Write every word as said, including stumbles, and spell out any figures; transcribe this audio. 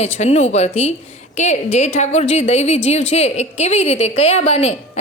છન્નું ઉપરથી કે જે ઠાકોરજી દૈવી જીવ છે એ કેવી રીતે, કયા બાને.